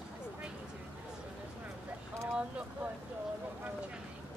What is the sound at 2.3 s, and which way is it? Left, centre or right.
Boat, centre.